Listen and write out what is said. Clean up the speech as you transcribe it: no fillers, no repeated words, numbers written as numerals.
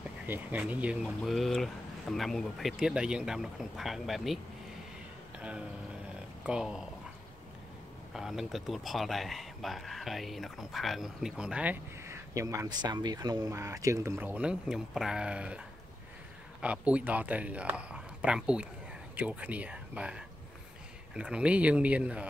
ថ្ងៃនេះយើងមកមើលដំណាំមួយប្រភេទទៀតដែលយើងដាំនៅក្នុងផើងបែបនេះ អឺក៏នឹងទទួលផលដែរបាទ។ ហើយនៅក្នុងផើងនេះផងដែរ ខ្ញុំបានផ្សាំវាក្នុងមួយជើងទម្រហ្នឹង ខ្ញុំប្រើពូជដល់ទៅ5ពូជចូលគ្នាបាទ។ នៅក្នុងនេះយើងមាន